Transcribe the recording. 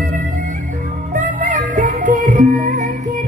Tumandang.